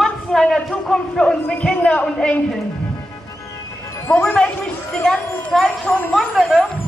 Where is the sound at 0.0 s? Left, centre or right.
Centre.